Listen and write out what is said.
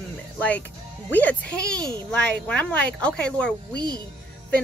Like, we a team. Like, when I'm like, okay, Lord, we finna